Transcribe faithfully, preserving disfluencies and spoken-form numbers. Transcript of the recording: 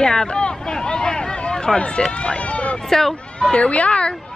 We have constant light. So here we are.